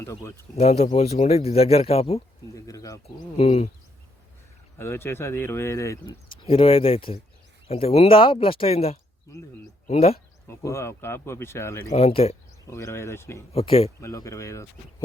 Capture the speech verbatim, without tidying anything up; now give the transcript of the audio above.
దాంతో పోల్చుకుంటే. దాంతో పోల్చుకుంటే ఇది దగ్గర కాపు. దగ్గర కాపు. ఉమ్. అది వచ్చేసి అది ఇరవై ఐదు అవుతుంది. ఇరవై ఐదు అవుతుంది అంతే. ఉందా, బ్లస్ట్ అయిందా? ఉంది ఉంది. ఉందా? ఒక కాపు పంపించా ఆల్రెడీ. అంతే. ఒక ఇరవై ఐదు వచ్చినాయి. ఓకే. మళ్ళీ ఒక ఇరవై ఐదు వస్తుంది.